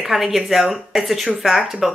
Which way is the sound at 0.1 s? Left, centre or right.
Centre.